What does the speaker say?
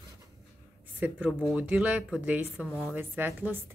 Se probudile pod dejstvom ove svetlosti.